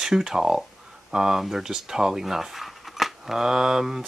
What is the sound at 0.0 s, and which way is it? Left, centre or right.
Speech, centre.